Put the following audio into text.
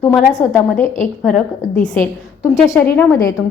तुम्हाला स्वतःमध्ये एक फरक दिसेल. तुमच्या शरीरामध्ये.